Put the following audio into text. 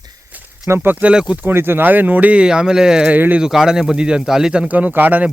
ನಮ್ಮ ಪಕ್ಕದಲ್ಲೇ ಕೂತ್ಕೊಂಡಿತ್ತು. ನಾವೇ ನೋಡಿ ಆಮೇಲೆ ಹೇಳಿದ್ದು ಕಾಡಾನೆ ಬಂದಿದೆ ಅಂತ. ಅಲ್ಲಿ ತನಕನೂ ಕಾಡಾನೆ.